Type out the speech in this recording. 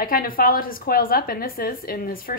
I kind of followed his coils up, and this is in his first